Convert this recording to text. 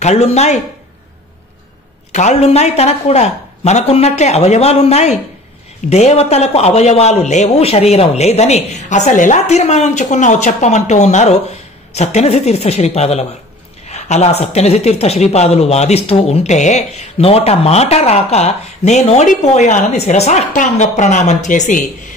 కళ్ళున్నాయి, కాళ్ళున్నాయి, తనకు కూడా మనకున్నట్లే అవయవాలున్నాయి. దేవతలకు అవయవాలు లేవు, శరీరం లేదని అసలు ఎలా తీర్మానించుకున్నావో చెప్పమంటూ ఉన్నారు సత్యనిధి తీర్థ శ్రీపాదుల వారు. అలా సత్యనిధి తీర్థ శ్రీపాదులు వాదిస్తూ ఉంటే నోట మాట రాక నేనోడిపోయానని శిరసాష్టాంగ ప్రణామం చేసి